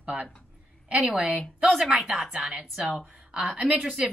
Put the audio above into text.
But anyway, those are my thoughts on it. So I'm interested.